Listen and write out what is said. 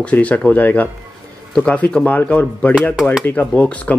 Reset हो जाएगा। तो काफ़ी कमाल का और बढ़िया क्वालिटी का बॉक्स।